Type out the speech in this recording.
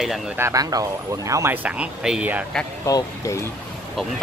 Đây là người ta bán đồ quần áo may sẵn thì các cô chị cũng.